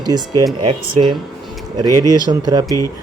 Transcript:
Scan, X-ray, radiation therapy.